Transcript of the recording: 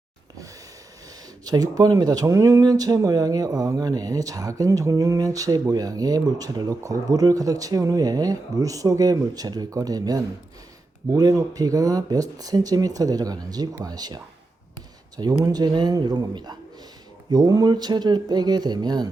자, 6번입니다. 정육면체 모양의 어항 안에 작은 정육면체 모양의 물체를 넣고 물을 가득 채운 후에 물속의 물체를 꺼내면 물의 높이가 몇 센티미터 내려가는지 구하시오. 자, 요 문제는 이런 겁니다. 요 물체를 빼게 되면